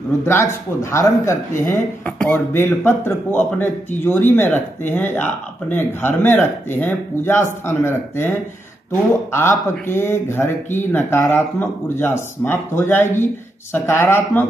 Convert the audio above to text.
रुद्राक्ष को धारण करते हैं और बेलपत्र को अपने तिजोरी में रखते हैं या अपने घर में रखते हैं, पूजा स्थान में रखते हैं, तो आपके घर की नकारात्मक ऊर्जा समाप्त हो जाएगी, सकारात्मक।